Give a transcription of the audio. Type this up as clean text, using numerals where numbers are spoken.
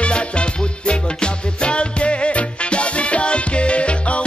That I put in a capital K, capital K.